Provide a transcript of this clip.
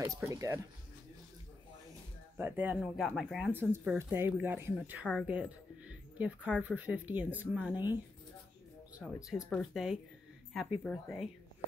It's pretty good. But then we got my grandson's birthday. We got him a Target gift card for 50 and some money. So it's his birthday. Happy birthday.